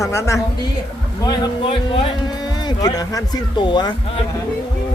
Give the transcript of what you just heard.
ทางนั้นนะ ก้อยครับ ก้อย ก้อย กินอาหารสิงโตอะ